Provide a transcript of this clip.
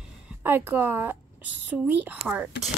I got Sweetheart.